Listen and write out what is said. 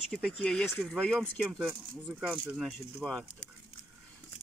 Такие, если вдвоем с кем-то музыканты, значит, два. Так.